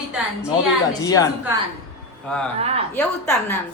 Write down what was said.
નોબિતા, જીયાન. હા. એવું જ તાર નામ.